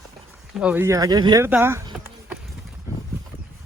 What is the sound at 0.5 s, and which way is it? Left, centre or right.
Speech, centre.